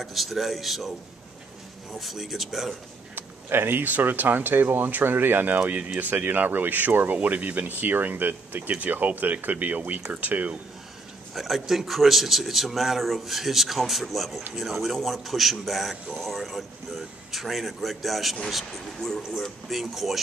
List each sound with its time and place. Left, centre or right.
0.0 s a man's voice: centre
2.0 s a man's voice: centre
3.2 s speech: right
5.6 s speech: right
11.3 s a man's voice: centre
18.9 s a man's voice: centre